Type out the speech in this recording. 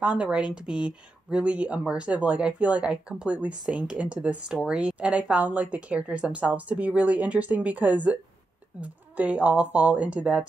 Found the writing to be really immersive. Like, I feel like I completely sank into the story, and I found like the characters themselves to be really interesting because they all fall into that